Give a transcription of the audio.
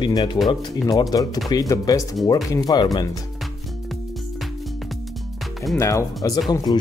Networked in order to create the best work environment. And now, as a conclusion,